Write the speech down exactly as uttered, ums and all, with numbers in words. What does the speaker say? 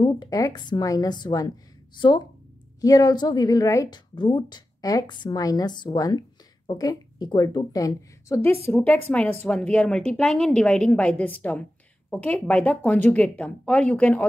Root x minus one. So here also we will write root x minus one, okay, equal to ten. So this root x minus one we are multiplying and dividing by this term, okay, by the conjugate term, or you can also